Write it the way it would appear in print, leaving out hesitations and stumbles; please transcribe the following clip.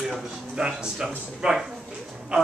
That stuff. Right.